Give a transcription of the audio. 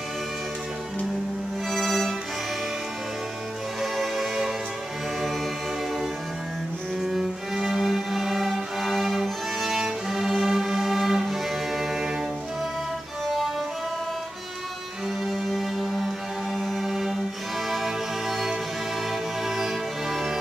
(no speech)